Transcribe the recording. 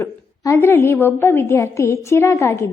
ಅದರಲ್ಲಿ ಒಬ್ಬ ವಿದ್ಯಾರ್ಥಿ ಚಿರಾಗ್ ಆಗಿದ್ದ.